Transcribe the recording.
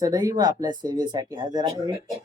सदैव आपल्या सेवेसाठी हजर आहे.